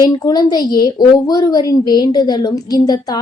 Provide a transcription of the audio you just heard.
என் குழந்தையே, ஒவ்வொருவரின் வேண்டுதலும் இந்த